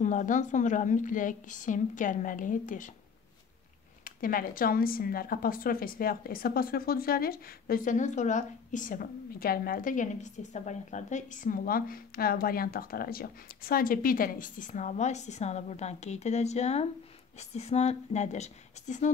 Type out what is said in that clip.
Bunlardan sonra mütləq isim gəlməlidir. Deməli, canlı isimlər apostrof S və yaxud da S apostroflu düzəlir və üzərindən sonra isim gəlməlidir. Yəni, biz testdə variantlarda isim olan variant axtaracağıq. Sadəcə bir dənə istisna var. İstisnanı buradan qeyd edəcəm. İstisna nədir? İstisna.